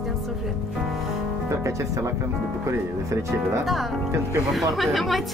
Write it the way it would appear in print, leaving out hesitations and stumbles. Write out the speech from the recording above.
Din suflet. Sper că aceste lacrimi de bucurie, de fericire, da? Da. Pentru că vă poartă.